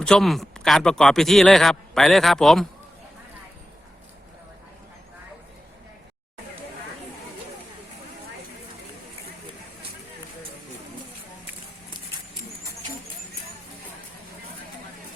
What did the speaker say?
ชมการประกอบพิธีเลยครับ ไปเลยครับผม